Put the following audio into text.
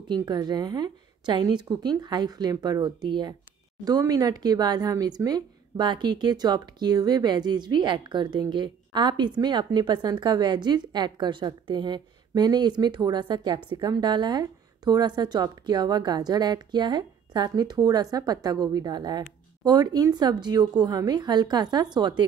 Cooking कर रहे हैं। Chinese cooking high flame पर होती है। 2 मिनट के बाद हम इसमें बाकी के चॉप्ड किए हुए वेजीज भी ऐड कर देंगे। आप इसमें अपने पसंद का वेजीज ऐड कर सकते हैं। मैंने इसमें थोड़ा सा कैप्सिकम डाला है, थोड़ा सा चॉप्ड किया हुआ गाजर ऐड किया है, साथ में थोड़ा सा पत्ता गोभी डाला है। और इन सब्जियों को हमें हल्का सा सौते।